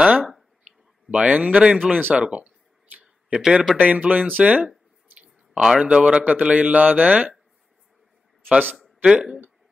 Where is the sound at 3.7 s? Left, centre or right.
Right.